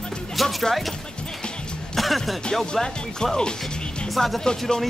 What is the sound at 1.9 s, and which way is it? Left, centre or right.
Music, centre.